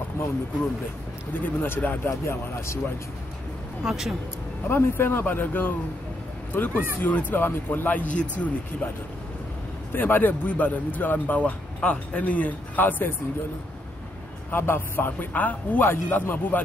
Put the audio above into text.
Kó má wù mí kúrò ńbẹ̀, ó jẹ́ kí èmi náà ṣe dáadáa bí àwọn ará síwájú. Action. Bàbá mi fẹ́ràn Ìbàdàn gan o, torí kò sí orin tí bàbá mi kọ láyé tí ò ní kí Ìbàdàn. Téèyàn bá dẹ̀ bú Ìbàdàn mi tí bàbá mi bá wà, ah, ẹni yẹn access ìjọ náà á bá fà á pé, ah, who are you láti máa bú Ìbàdàn.